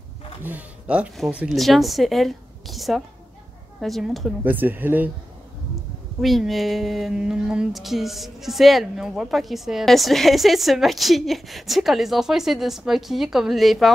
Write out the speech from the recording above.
Ah, je pensais que les gars. Tiens, c'est elle. Qui ça? Vas-y, montre-nous. Bah, c'est Hele. Oui, mais nous demande qui c'est elle, mais on voit pas qui c'est elle. Elle essaie de se maquiller. Tu sais, quand les enfants essaient de se maquiller comme les parents.